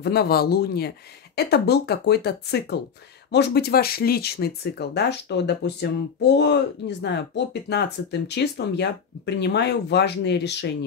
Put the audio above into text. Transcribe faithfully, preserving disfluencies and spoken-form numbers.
В новолуние. Это был какой-то цикл. Может быть, ваш личный цикл, да, что, допустим, по, не знаю, по пятнадцатым числам я принимаю важные решения.